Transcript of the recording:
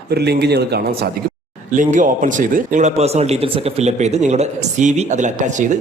ഒരു ലിങ്ക് നിങ്ങൾക്ക് കാണാൻ സാധിക്കും. ലിങ്ക് ഓപ്പൺ ചെയ്ത് നിങ്ങളുടെ പേഴ്സണൽ ഡീറ്റെയിൽസ് ഒക്കെ ഫില്ലപ്പ് ചെയ്ത് നിങ്ങളുടെ CV അതിൽ അറ്റാച്ച് ചെയ്ത്.